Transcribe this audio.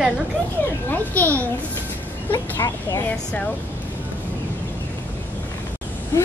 Look at your leggings. Look cat hair. Yeah, so.